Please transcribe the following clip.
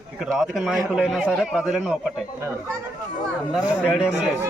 ఇక్కడ రాజకీయ నాయకులైనా సరే ప్రజలైనా ఒకటే, తేడా ఏం లేదు.